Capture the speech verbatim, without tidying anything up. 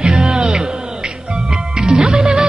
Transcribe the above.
నవనవ.